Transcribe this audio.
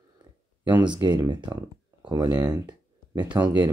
Yalnız qeyri-metal kovalent, metal qeyri.